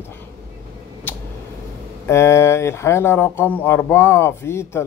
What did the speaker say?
الحالة رقم 4 في.